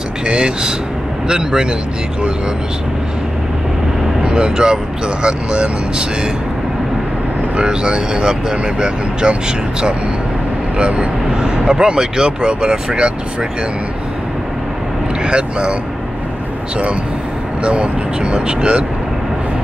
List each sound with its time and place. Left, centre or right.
0.3 s speech: right
4.2 s speech: right
7.6 s speech: right
11.4 s speech: right
15.2 s speech: right
17.6 s speech: right